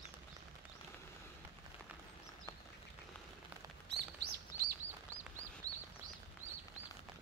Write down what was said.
(no speech)